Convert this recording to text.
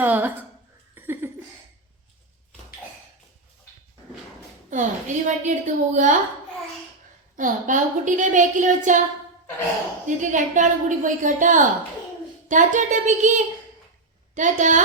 ആ, ഇനി വണ്ടി എടുത്ത് പോവുക. ആ, പാവക്കുട്ടീനെ ബേക്കിൽ വെച്ചാ. എന്നിട്ട് രണ്ടാളും കൂടി പോയി കേട്ടോ. ടാറ്റ ടപ്പിക്ക്, ടാറ്റ.